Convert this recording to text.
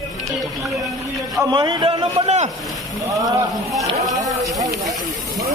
આ મહી 10 નંબર ના.